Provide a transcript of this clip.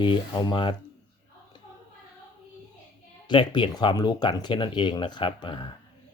เอามา แลกเปลี่ยนความรู้กันแค่นั้นเองนะครับ